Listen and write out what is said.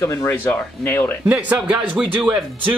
Akam and Rezar. Nailed it. Next up, guys, we do have